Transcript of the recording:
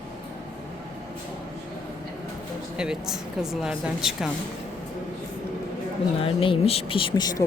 Evet, kazılardan çıkan bunlar neymiş? Pişmiş.